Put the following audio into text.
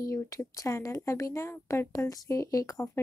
YouTube channel. अभी ना purple से एक ऑफर।